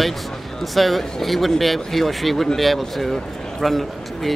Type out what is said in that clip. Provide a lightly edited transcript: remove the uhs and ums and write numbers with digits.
And so he or she wouldn't be able to run the